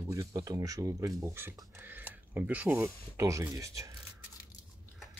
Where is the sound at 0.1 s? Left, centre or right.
Centre.